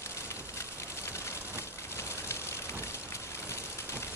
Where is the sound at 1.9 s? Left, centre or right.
Left.